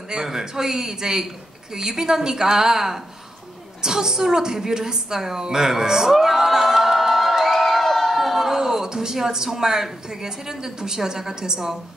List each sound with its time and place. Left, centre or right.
0.1 s a woman's voice: centre
8.2 s a sound: centre
10.0 s speech: centre